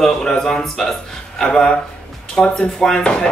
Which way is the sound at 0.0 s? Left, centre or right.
Centre.